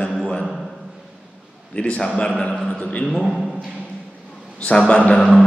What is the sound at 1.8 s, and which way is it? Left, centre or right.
A man's voice, left.